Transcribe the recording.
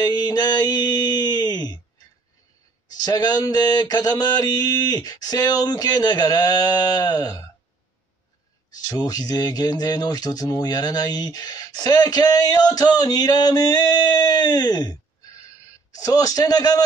いない。しゃがんで固まり背を向けながら、消費税減税の一つもやらない政権与党にらむ。そして仲間。